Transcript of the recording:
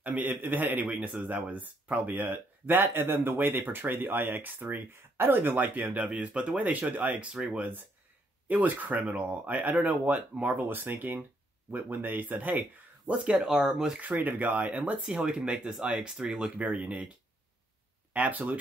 I mean, if it had any weaknesses, that was probably it. That, and then the way they portrayed the iX3. I don't even like BMWs, but the way they showed the iX3 was, it was criminal. I don't know what Marvel was thinking when they said, hey, let's get our most creative guy and let's see how we can make this iX3 look very unique. Absolute